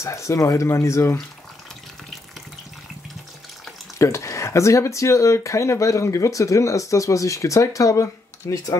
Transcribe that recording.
Sind wir heute mal nie so. Gut. Also ich habe jetzt hier keine weiteren Gewürze drin als das, was ich gezeigt habe. Nichts anderes.